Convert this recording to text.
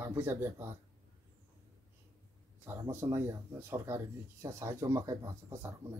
Rang puisa bepar. Chara masa nangya, sorkar ni kisa sahajyo ma khai ba chara manai.